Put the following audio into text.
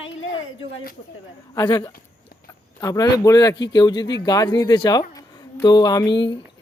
চাইলে যোগাযোগ করতে পারে। আচ্ছা, আপনাদের বলে রাখি, কেউ যদি গাছ নিতে চাও তো আমি